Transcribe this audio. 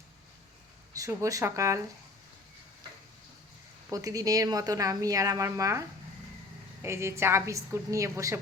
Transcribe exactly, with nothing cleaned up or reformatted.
শুভ সকাল। প্রতিদিনের মতন আমি আর আমার মা এই যে চা বিস্কুট নিয়ে বসে।